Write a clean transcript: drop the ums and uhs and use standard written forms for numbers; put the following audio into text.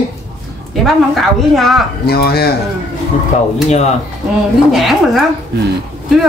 Chị bán mãng cầu với nho. Nho ha. Ừ. Cầu với nho. Ừ, với nhãn mình á. Ừ. Chứ.